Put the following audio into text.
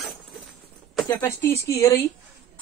Capacity इसकी ये रही।